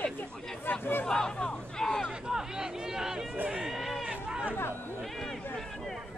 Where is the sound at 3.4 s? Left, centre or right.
Centre.